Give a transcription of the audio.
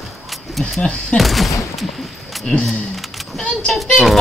Non c'è tempo.